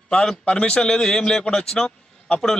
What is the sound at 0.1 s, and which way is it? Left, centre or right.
A man's voice, centre.